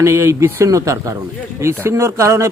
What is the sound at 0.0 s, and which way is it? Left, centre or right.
A man's voice, right.